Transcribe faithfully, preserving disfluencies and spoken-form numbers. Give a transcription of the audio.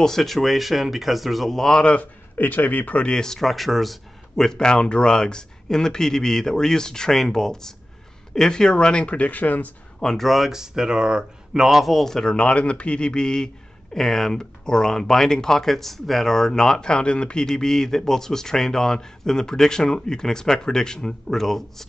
Situation because there's a lot of H I V protease structures with bound drugs in the P D B that were used to train Boltz. If you're running predictions on drugs that are novel, that are not in the P D B, and or on binding pockets that are not found in the P D B that Boltz was trained on, then the prediction, you can expect prediction results.